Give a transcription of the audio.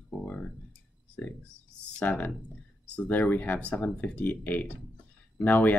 4, 6, 7. So there we have 758. Now we